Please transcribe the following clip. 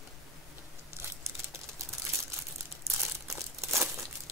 (no speech)